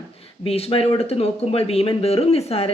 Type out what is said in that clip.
ഭീഷ്മരോടൊത്ത് നോക്കുമ്പോൾ ഭീമൻ വെറും നിസ്സാരൻ.